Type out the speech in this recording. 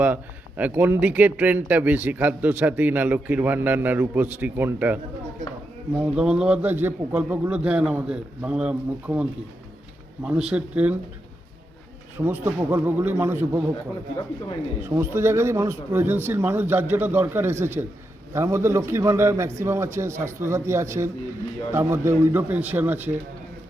বা কোন দিকে ট্রেন্ডটা বেশি, খাদ্যসাথী না লক্ষ্মীর ভাণ্ডার না রূপশ্রী, কোনটা? মমতা বন্দ্যোপাধ্যায় যে প্রকল্পগুলো দেন আমাদের বাংলার মুখ্যমন্ত্রী, মানুষের ট্রেন্ড সমস্ত প্রকল্পগুলোই মানুষ উপভোগ করে। সমস্ত জায়গাতেই মানুষ প্রয়োজনশীল মানুষ যার যেটা দরকার এসেছেন। তার মধ্যে লক্ষ্মীর ভাণ্ডার ম্যাক্সিমাম আছে, স্বাস্থ্যসাথী আছেন, তার মধ্যে উইডো পেনশন আছে।